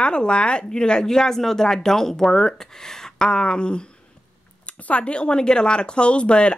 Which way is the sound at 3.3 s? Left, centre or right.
Left.